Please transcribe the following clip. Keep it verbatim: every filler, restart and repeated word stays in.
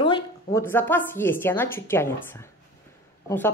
Вот запас есть, и она чуть тянется. Ну,